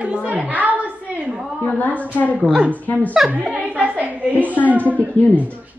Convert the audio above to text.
You said Allison. Your last category is chemistry. This scientific unit.